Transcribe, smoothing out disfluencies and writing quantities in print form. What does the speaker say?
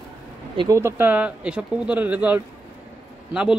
এই কবুতরটা, এইসব কবুতরের রেজাল্ট না বললে।